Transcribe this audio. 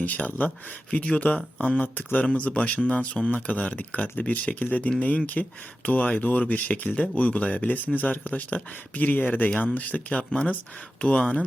İnşallah. Videoda anlattıklarımızı başından sonuna kadar dikkatli bir şekilde dinleyin ki duayı doğru bir şekilde uygulayabilirsiniz arkadaşlar. Bir yerde yanlışlık yapmanız duanın